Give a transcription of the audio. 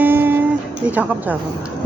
이 잠깐만, 잠깐만.